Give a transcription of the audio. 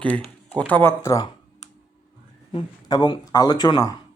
কথাবার্তা এবং আলোচনা।